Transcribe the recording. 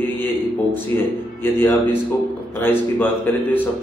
ये इपोक्सी है। यदि आप इसको प्राइस की बात करें तो ये